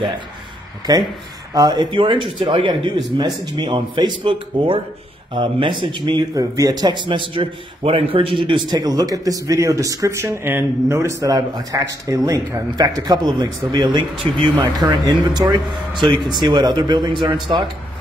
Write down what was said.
That. Okay? If you are interested, all you got to do is message me on Facebook or message me via text messenger. What I encourage you to do is take a look at this video description and notice that I've attached a link. In fact, a couple of links. There'll be a link to view my current inventory so you can see what other buildings are in stock.